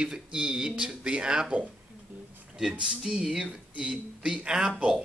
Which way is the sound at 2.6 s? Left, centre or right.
Centre.